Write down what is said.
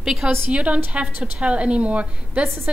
Because you don't have to tell anymore, this is